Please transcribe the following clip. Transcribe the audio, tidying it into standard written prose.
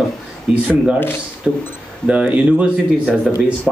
Of Eastern Ghats took the universities as the base.